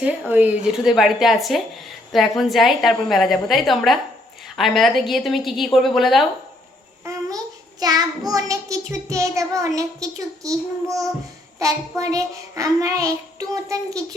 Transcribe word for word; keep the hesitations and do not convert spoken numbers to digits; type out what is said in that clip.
ওই জেঠুদের বাড়িতে আছে, তো এখন যাই, তারপর মেলা যাবো, তাই তো আমরা। আর মেলাতে গিয়ে তুমি কি কি করবে বলে দাও। আমি যাবো অনেক কিছুতে, তারপর অনেক কিছু কিনবো, তারপরে আমরা একটু মতন কিছু।